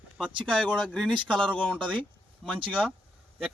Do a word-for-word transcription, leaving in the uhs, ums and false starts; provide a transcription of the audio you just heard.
పచ్చికాయ కూడా గ్రీనిష్ కలర్గా ఉంటుంది మంచిగా.